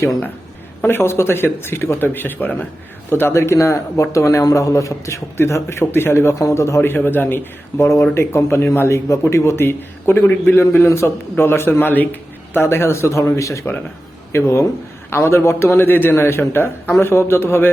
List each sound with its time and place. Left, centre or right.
0.8 s a man's voice: left
6.9 s a man's voice: left
8.9 s speech: left
10.8 s speech: left
12.5 s a man's voice: left